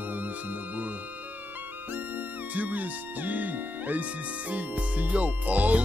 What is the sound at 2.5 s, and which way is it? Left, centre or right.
Speech, right.